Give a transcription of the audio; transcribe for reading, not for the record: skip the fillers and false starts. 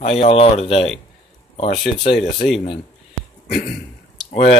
How y'all are today? Or I should say this evening. Well,